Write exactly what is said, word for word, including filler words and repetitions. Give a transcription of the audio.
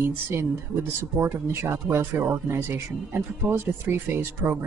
Sindh with the support of Nishat Welfare Organization and proposed a three-phase program.